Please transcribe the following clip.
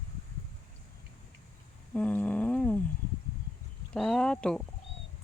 สาธุ